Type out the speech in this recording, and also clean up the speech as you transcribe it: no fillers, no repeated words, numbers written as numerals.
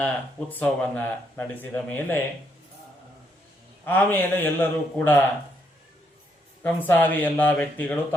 ಉತ್ಸವವನ್ನು ನಡೆಸಿದ ಮೇಲೆ ಆಮೇಲೆ ಎಲ್ಲರೂ ಕೂಡ ಕಂಸಾದಿ ಎಲ್ಲ ವ್ಯಕ್ತಿಗಳು.